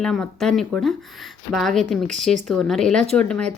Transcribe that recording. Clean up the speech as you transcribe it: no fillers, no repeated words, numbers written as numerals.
ఇలా మొత్తాన్ని కూడా బాగా అయితే మిక్స్ చేస్తూ ఉన్నారు. ఇలా చూడడం అయితే.